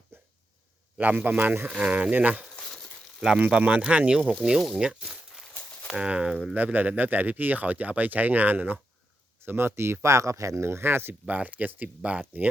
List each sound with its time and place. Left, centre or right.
0.1 s hiccup: right
0.9 s speech: right
2.6 s a sound: centre
3.2 s speech: centre
6.5 s speech: right
9.4 s speech: right
10.6 s speech: right
11.1 s speech: right